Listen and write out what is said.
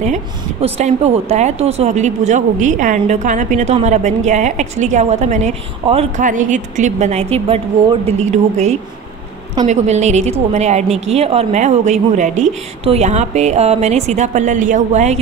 हैं उस टाइम पे होता है। तो सुहागली पूजा होगी एंड खाना पीना तो हमारा बन गया है। एक्चुअली क्या हुआ था, मैंने और खाने की क्लिप बनाई थी बट वो डिलीट हो गई और मेरे को मिल नहीं रही थी, तो वो मैंने ऐड नहीं की है। और मैं हो गई हूँ रेडी। तो यहाँ पे मैंने सीधा पल्ला लिया हुआ है।